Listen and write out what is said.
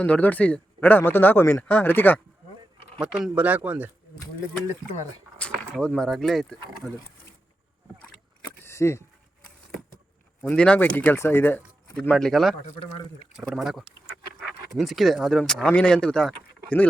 ಒಂದು ದೊಡ್ಡ ದೊಡ್ಡ ಸೈಜ್ ಗಡ. ಮತ್ತೊಂದು ಹಾಕುವ ಮೀನು. ಹಾಂ ರತಿಕಾ, ಮತ್ತೊಂದು ಬಲೆ ಹಾಕುವ ಅಂದೆ. ಗುಳ್ಳೆ ಗಿಳ್ಳಿತ್ತು ಮಾರ್ರೆ. ಹೌದು ಮಾರ, ಆಗಲೇ ಆಯ್ತು ಅದು. ಸಿ, ಒಂದಿನ ಆಗ್ಬೇಕು ಈ ಕೆಲಸ ಇದೆ ಇದು ಮಾಡ್ಲಿಕ್ಕಲ್ಲ. ಪಟ ಪಟ ಮಾಡ್ಬೇಕು. ಪಟ ಪಟ ಮಾಡಾಕುವ. ಮೀನು ಸಿಕ್ಕಿದೆ, ಆದ್ರೆ ಆ ಮೀನು ಎಂತ ಗೊತ್ತಾ, ತಿನ್ನುದಿಲ್ಲ.